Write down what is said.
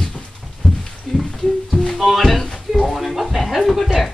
Morning. Morning. What the hell you got there?